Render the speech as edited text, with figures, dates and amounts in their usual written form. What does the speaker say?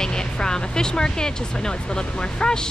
It from a fish market, just so I know it's a little bit more fresh.